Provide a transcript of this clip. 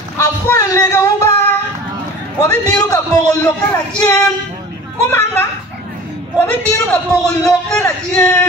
Apwoyo legawu ba, wabibino ka boko lokke lacen. Kuman ba, wabibino ka boko lokke lacen.